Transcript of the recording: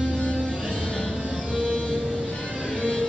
(no speech)